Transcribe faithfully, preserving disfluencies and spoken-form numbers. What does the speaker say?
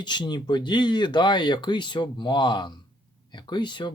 Події, да, і якийсь обман. Якийсь.